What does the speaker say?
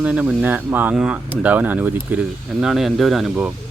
മുന്നേ മാങ്ങ ഉണ്ടാവാൻ അനുവദിക്കരുത് എന്നാണ് എന്റെ ഒരു അനുഭവം.